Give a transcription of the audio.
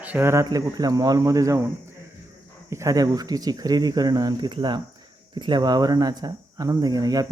शहरातल्या कुठल्या मॉलमध्ये जाऊन एखाद्या गोष्टीची खरेदी करणं आणि तिथल्या वावरणाचा आनंद घेणं. या.